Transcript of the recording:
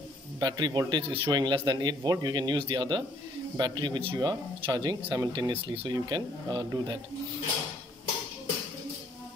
Battery voltage is showing less than 8 volt, you can use the other battery which you are charging simultaneously, so you can do that.